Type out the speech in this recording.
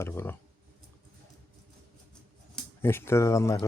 তারপরও মিস্টার রান্না।